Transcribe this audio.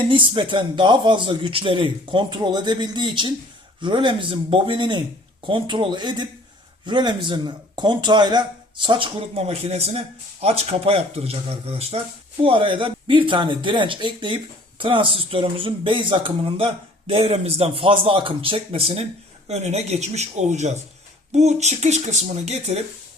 Nispeten daha fazla güçleri kontrol edebildiği için rölemizin bobinini kontrol edip rölemizin kontağıyla saç kurutma makinesini aç kapa yaptıracak arkadaşlar. Bu araya da bir tane direnç ekleyip transistörümüzün base akımının da devremizden fazla akım çekmesinin önüne geçmiş olacağız. Bu çıkış kısmını getirip